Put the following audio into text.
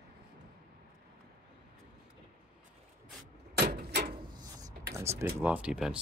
Nice big lofty bench